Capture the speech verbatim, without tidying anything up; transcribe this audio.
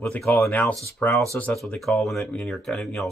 What they call analysis paralysis. That's what they call when, they, when you're kind of, you know,